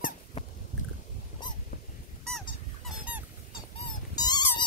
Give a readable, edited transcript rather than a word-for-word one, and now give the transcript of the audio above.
(no speech)